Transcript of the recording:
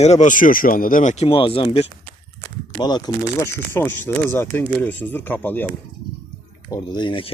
Yere basıyor şu anda. Demek ki muazzam bir bal akımımız var. Şu son çıtada da zaten görüyorsunuzdur, kapalı yavru. Orada da yine.